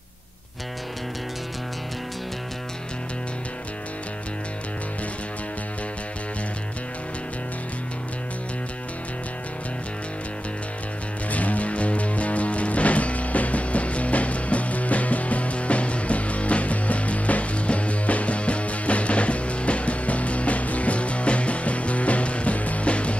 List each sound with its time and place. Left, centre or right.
11.3 s music: left